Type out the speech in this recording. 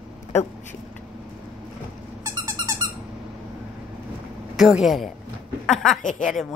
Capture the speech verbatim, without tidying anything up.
Oh, shoot. Go get it. I hit him.